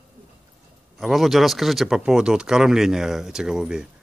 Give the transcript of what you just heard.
А, Володя, расскажите по поводу вот кормления этих голубей.